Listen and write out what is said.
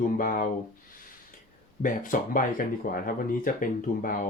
ทูมบาว แบบ 2 ใบกันดีกว่านะครับ วันนี้จะเป็นทูมบาว